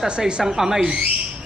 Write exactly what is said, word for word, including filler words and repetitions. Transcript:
Sa isang kamay.